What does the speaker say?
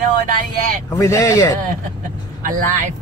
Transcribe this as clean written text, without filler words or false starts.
No, not yet. Are we there yet? Alive.